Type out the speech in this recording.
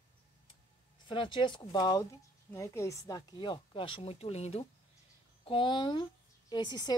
Francesco Baldi, né, que é esse daqui, ó, que eu acho muito lindo, com esse